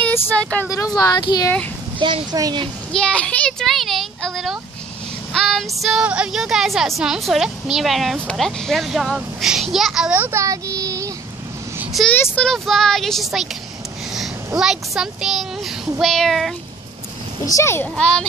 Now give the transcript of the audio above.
This is like our little vlog here. Yeah, it's raining. Yeah, it's raining a little. So if you guys are not in Florida, me and Brian are in Florida. We have a dog. Yeah, a little doggy. So this little vlog is just like something where we show you.